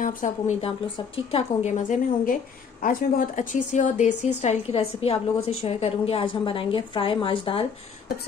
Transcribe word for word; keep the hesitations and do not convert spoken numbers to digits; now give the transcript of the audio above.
आप सब? उम्मीद है आप लोग सब ठीक ठाक होंगे, मज़े में होंगे। आज मैं बहुत अच्छी सी और देसी स्टाइल की रेसिपी आप लोगों से शेयर करूंगी। आज हम बनाएंगे फ्राई माश दाल। सबसे।